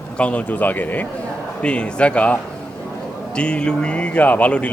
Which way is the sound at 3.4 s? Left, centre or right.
Centre.